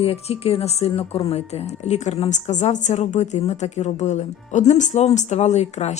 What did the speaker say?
Як тільки насильно кормити. Лікар нам сказав це робити, і ми так і робили. Одним словом, ставало і краще.